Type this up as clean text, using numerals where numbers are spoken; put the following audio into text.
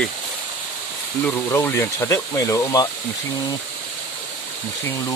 Lu ruh ro lian tha deuh mai lo awm a, mihring lu.